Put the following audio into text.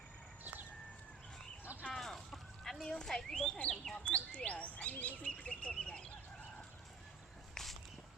มะพร้าว อันนี้ต้องใส่ที่บ่ใส่น้ำหอมพันเตี้ยอันนี้รู้สึกจะเป็นต้นใหญ่